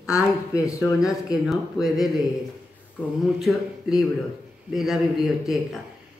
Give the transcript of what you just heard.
Hay personas que no pueden leer con muchos libros de la biblioteca.